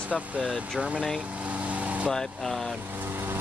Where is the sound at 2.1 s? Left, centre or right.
Centre.